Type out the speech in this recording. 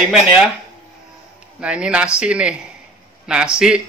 Imen ya. Nah, ini nasi nih. Nasi.